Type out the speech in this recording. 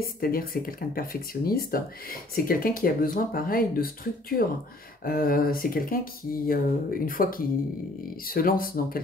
C'est-à-dire que c'est quelqu'un de perfectionniste, c'est quelqu'un qui a besoin, pareil, de structure. C'est quelqu'un qui, une fois qu'il se lance dans quelque